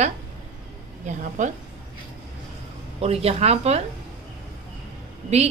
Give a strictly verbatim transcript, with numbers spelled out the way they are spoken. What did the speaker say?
यहाँ पर और यहाँ पर भी।